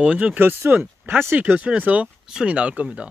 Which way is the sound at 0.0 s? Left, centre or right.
Centre.